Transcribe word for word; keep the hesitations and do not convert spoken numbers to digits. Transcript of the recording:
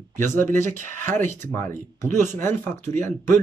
Yazılabilecek her ihtimali buluyorsun, n faktöriyel bölü.